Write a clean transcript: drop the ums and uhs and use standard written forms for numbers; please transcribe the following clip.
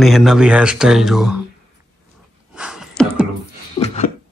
નવી હેરસ્ટાઈલ જુઓ.